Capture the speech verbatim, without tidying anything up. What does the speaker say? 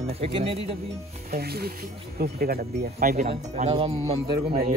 ये कितने दी डब्बी? टू फिफ्टी का डब्बी है, फाइव ग्राम। पहला मंदिर को।